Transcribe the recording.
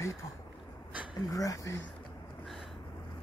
People and graphene.